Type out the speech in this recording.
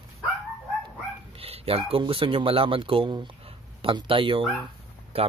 Yan, kung gusto nyo malaman kung pantay yung